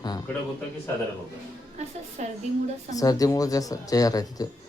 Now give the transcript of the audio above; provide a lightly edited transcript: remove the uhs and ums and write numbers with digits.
कडक होता की साधारण होता? असं सर्दीमुळं. सर्दीमुळे जास्त चेहरा आहे तिथे.